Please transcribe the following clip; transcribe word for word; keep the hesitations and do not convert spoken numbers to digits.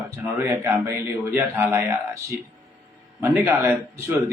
ကျွန်တော်တို့ရဲ့ campaign လေးကိုရပ်ထားလိုက်ရတာရှိတယ်။မနှစ်ကလည်းတချို့။